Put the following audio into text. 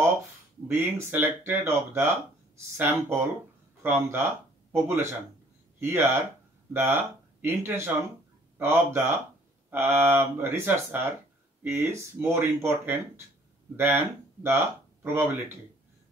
Of being selected of the sample from the population. Here the intention of the researcher is more important than the probability.